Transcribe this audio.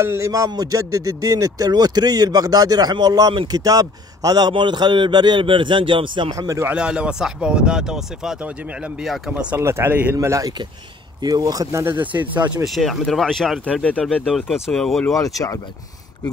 الإمام مجدد الدين الوتري البغدادي رحمه الله من كتاب هذا مولد خليل البرية البرزنجي، سيدنا محمد وعلى آله وصحبه وذاته وصفاته وجميع الأنبياء كما صلت عليه الملائكة. واخذنا ندى السيد هاشم الشيخ أحمد رفاعي شاعر أهل البيت والبيت دولة الكويت، وهو الوالد شاعر بعد.